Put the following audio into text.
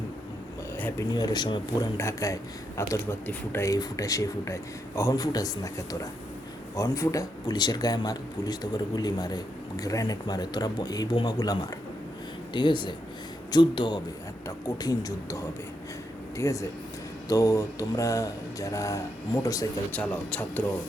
Happy new ইয়ারের সময় পুরান ঢাকায় আতশবাতি ফুটায়, এই ফুটায়, সেই ফুটায়, অহন ফুটাস না কে তোরা? অহন ফুটা, পুলিশের গায়ে মার, পুলিশ তো করে গুলি মারে, গ্রেনেড মারে, তোরা এই বোমাগুলা মার, ঠিক আছে? যুদ্ধ হবে, একটা কঠিন যুদ্ধ হবে, ঠিক আছে? তো তোমরা যারা মোটরসাইকেল চালাও, ছাত্র।